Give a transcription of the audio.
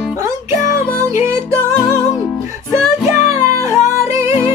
Engkau menghitung segala hari.